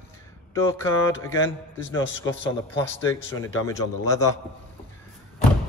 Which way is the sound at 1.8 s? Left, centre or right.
Left.